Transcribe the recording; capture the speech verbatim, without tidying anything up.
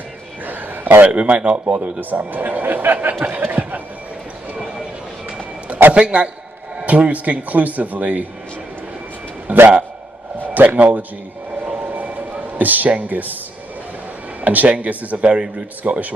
All right, we might not bother with the sampler. I think that proves conclusively that technology is Shengus. And Shengus is a very rude Scottish